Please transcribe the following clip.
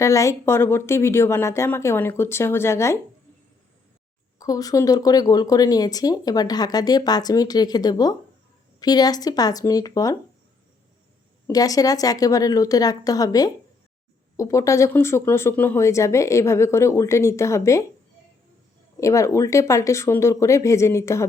একটা লাইক পরবর্তী ভিডিও বানাতে আমাকে অনেক উৎসাহ জাগায়। খুব সুন্দর করে গোল করে নিয়েছি। এবার ঢাকা দিয়ে 5 মিনিট রেখে দেব। ফিরে আসছি 5 মিনিট পর। গ্যাসের আঁচ একেবারে লোতে রাখতে হবে। উপরটা যখন শুকনো শুকনো হয়ে যাবে এইভাবে করে উল্টে নিতে হবে। এবার উল্টে পাল্টে সুন্দর করে ভেজে নিতে হবে।